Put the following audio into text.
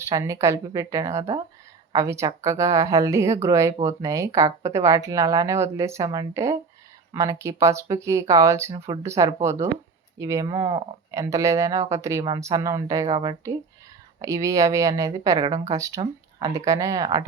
అన్నీ కలిపి పెట్టాను కదా, అవి చక్కగా హెల్తీగా గ్రో అయిపోతున్నాయి. కాకపోతే వాటిని అలానే వదిలేసామంటే మనకి పసుపుకి కావాల్సిన ఫుడ్ సరిపోదు. ఇవేమో ఎంత లేదైనా ఒక 3 మంత్స్ అన్నా ఉంటాయి కాబట్టి ఇవి అవి అనేది పెరగడం కష్టం. అందుకనే.